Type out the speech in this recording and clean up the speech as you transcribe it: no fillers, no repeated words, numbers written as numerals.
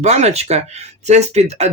Баночка, це з-під.